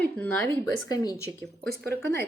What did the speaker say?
Навіть без камінчиків. Ось переконайтеся.